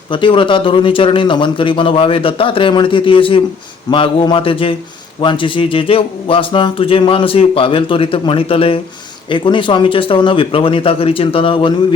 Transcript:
पतिव्रता धरुणी चरणी नमन करी मनोभावे. दत्तात्रय म्हणती तियसी मागवो माते जे वांचिसी, जे जे वासना तुझे मानसी पावेल त्वरित म्हणितले. एकूणी स्वामीचे स्तवन विप्रवनिता करी चिंतन. वन.